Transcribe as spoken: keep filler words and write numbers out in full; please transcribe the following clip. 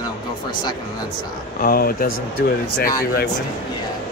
It'll go for a second and then stop. Oh, it doesn't do it exactly right when? Yeah.